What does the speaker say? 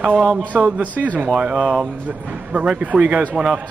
Oh, so the season why, but right before you guys went off